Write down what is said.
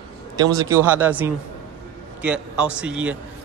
Temos aqui o radarzinho que auxilia.